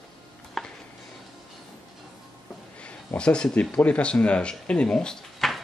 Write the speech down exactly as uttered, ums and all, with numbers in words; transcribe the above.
Bon, ça c'était pour les personnages et les monstres.